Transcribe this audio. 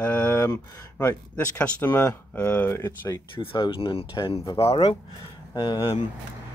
Right, this customer, it's a 2010 Vivaro.